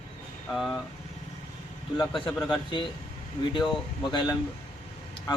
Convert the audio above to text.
तुला कशा प्रकारचे व्हिडिओ बघायला.